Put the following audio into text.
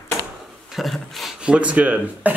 Looks good.